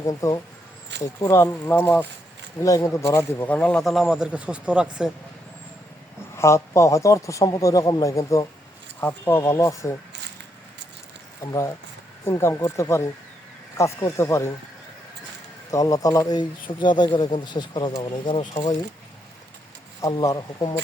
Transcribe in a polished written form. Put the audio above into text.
কিন্তু এই কোরআন নামাজ এগুলাই কিন্তু ধরা দিব, কারণ আল্লাহ তাআলা আমাদেরকে সুস্থ রাখছে। হাত পা হয়তো অর্থ সম্পদ ওই রকম নাই, কিন্তু হাত পা ভালো আছে, আমরা ইনকাম করতে পারি, কাজ করতে পারি। তো আল্লাহ তাআলার এই শুকরিয়া আদায় করে কিন্তু শেষ করা যাবে না। এই কারণে সবাই আল্লাহর হুকুম।